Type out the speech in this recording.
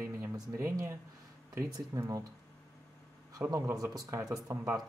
Временем измерения 30 минут. Хронограф запускается стандартным.